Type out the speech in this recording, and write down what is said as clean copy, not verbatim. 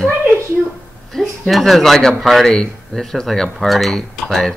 Like a cute. This is like a party. This is like a party place.